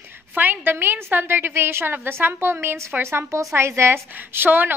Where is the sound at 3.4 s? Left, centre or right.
Right.